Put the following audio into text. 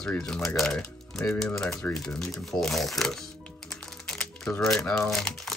Region, my guy. Maybe in the next region you can pull a Moltres. Because right now,